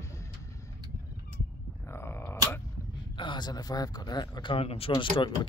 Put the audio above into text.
I don't know if I have got that. I can't, I'm trying to strike with a